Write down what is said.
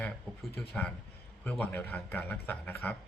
ทย์พบผู้เชี่ยวชาญ เพื่อวางแนวทางการรักษานะครับ